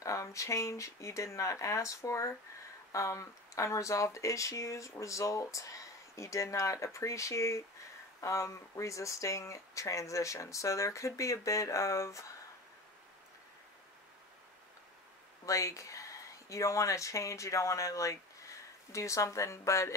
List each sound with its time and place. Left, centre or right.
0.0 s speech: left
15.4 s speech: left